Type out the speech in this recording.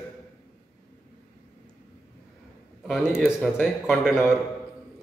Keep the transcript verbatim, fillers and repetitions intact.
अनि यसमा चाहिँ कन्टेनर।